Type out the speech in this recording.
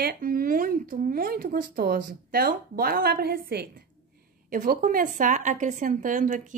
É muito, muito gostoso. Então, bora lá para a receita. Eu vou começar acrescentando aqui